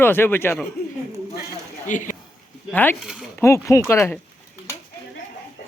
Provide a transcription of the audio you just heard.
છે બિચારો. હા, ફૂ ફૂ કરે છે.